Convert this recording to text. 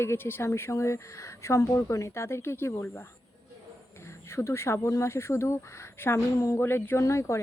গেছে, স্বামীর সঙ্গে সম্পর্ক নেই, তাদেরকে কি বলবা? শুধু শ্রাবণ মাসে শুধু স্বামীর মঙ্গলের জন্যই করে।